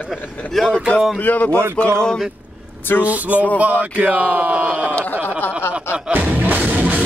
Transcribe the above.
Welcome to Slovakia.